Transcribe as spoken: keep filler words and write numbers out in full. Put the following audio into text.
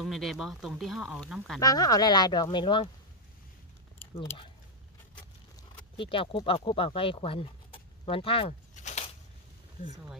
ตรงนี้ได้บ่ตรงที่เฮาเอาน้ำกัน บางเขาเอาหลายๆดอกไม่ร่วง นี่นะ ที่เจ้าคุบเอาคุบเอาก็ไอ้ขวัญ หวนทาง สวย